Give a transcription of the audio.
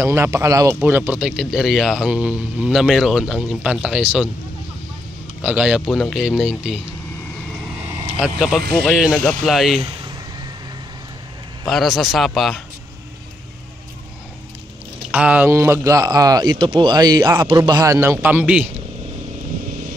Ang napakalawak po na protected area ang na meron ang Infanta Quezon, kagaya po ng KM90. At kapag po kayo nag-apply para sa SAPA, ito po ay aaprubahan ng PAMB.